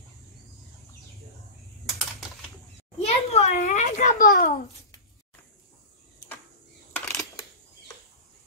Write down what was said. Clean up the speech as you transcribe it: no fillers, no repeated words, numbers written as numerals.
ये মইহে খাব।